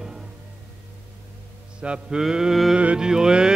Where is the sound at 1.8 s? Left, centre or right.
Right.